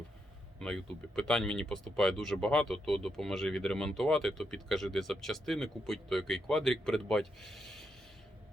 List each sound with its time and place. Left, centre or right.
0.6 s speech: centre